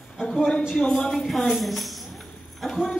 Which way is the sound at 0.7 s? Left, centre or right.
Centre.